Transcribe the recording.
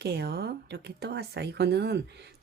게요. 이렇게 떠왔어요. 이거는.